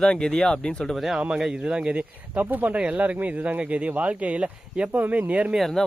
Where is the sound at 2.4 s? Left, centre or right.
Right.